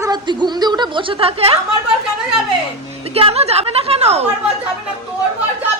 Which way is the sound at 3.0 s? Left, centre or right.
Right.